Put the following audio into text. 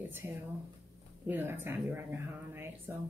As hell. We don't got time to be rocking all night, so.